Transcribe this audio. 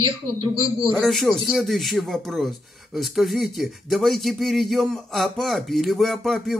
Уехала в другой город. Хорошо, следующий вопрос. Скажите, давайте перейдем о папе, или вы о папе?